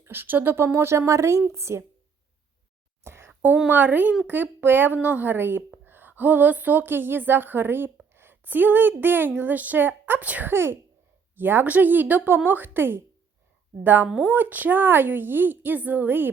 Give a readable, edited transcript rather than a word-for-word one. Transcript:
Що допоможе Маринці. У Маринки, певно, грип, голосок її захрип, цілий день лише апчхи. Як же їй допомогти? Дамо чаю їй із липи.